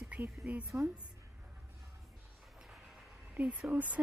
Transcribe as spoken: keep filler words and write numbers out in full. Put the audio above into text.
P for these ones. These are also